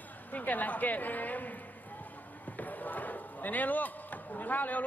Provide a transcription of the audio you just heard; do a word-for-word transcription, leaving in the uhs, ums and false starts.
กินกับนักเก็ต เนเน่ลูกกินข้าวเร็ว